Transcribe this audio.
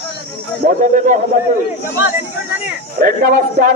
మొదటి బహుమతి రెండవ స్థానం.